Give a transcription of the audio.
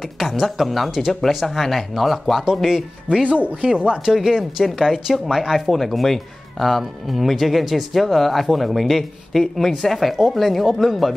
Cái cảm giác cầm nắm trên chiếc Black Shark 2 này nó là quá tốt đi. Ví dụ khi mà các bạn chơi game trên cái chiếc máy iPhone này của mình, mình chơi game trên chiếc iPhone này của mình đi, thì mình sẽ phải ốp lên những ốp lưng, bởi